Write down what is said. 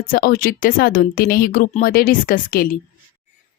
औचित्य साधून तिने ही ग्रुपमध्ये डिस्कस केली.